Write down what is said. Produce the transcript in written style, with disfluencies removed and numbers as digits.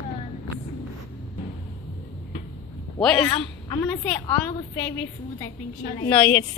What is? I'm going to say all the favorite foods I think she likes. No, you have to